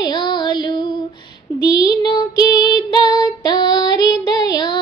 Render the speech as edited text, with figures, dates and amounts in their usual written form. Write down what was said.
दयालु, दीनों के दातार।